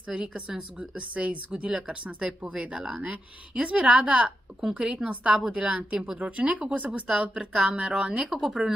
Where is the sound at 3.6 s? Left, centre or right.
Right.